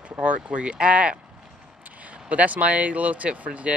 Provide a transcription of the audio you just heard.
Park where you're at. But that's my little tip for today.